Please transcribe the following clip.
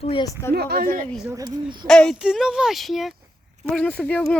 Tu jest darmowy telewizor. Ej, ty, no właśnie. Można sobie oglądać.